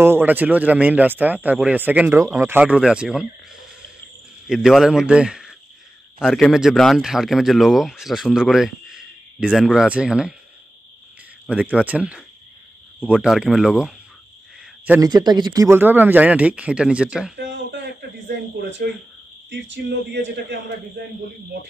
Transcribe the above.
ওটা ছিল যেটা মেইন রাস্তা, তারপরে সেকেন্ড রো, আমরা থার্ড রোতে আছি এখন। এই দেওয়ালের মধ্যে আরকেএমের যে ব্র্যান্ড, আরকেএমের যে লোগো, সেটা সুন্দর করে ডিজাইন করা আছে এখানে, আপনারা দেখতে পাচ্ছেন উপরটা আরকেএমের লোগো। স্যার নিচেরটা কিছু কি বলতে পারবেন? আমি জানি না ঠিক, এটা নিচেরটা। ওটা একটা ডিজাইন করেছে, ওই তীর চিহ্ন দিয়ে, যেটাকে আমরা ডিজাইন বলি। মঠের।